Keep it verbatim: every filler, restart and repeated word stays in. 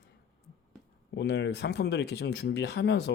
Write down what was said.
오늘 상품들 이렇게 좀 준비하면서.